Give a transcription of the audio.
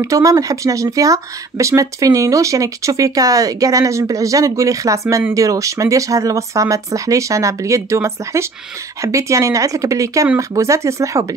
نتوما ما نحبش نعجن فيها باش ما تفينينوش، يعني كي تشوفي قاعدة نعجن بالعجان تقولي خلاص ما نديرش هذه الوصفة، ما تصلحليش أنا باليد وما تصلحليش. حبيت يعني نعت لك باللي كامل المخبوزات يصلحوا.